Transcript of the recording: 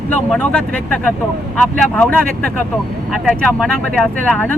आपलं मनोगत व्यक्त करतो, आपल्या भावना व्यक्त करतो आणि त्याच्या मनामध्ये असलेला आनंद.